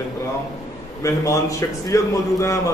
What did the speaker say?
एहतराम मेहमान शख्सियत मौजूद हैं।